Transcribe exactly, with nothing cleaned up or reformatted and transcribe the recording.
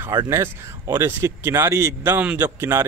Hardness. और इसकी किनारी एकदम जब किनारे।